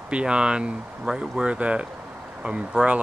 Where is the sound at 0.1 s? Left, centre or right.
Centre.